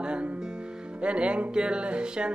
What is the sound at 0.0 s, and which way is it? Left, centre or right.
Music, right.